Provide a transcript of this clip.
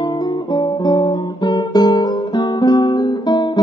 (no speech)